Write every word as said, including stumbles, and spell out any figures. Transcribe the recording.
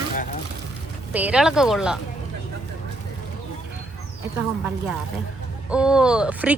പേരുകളൊക്കെ കൊള്ളാം. Estas son baleadas. Oh, free.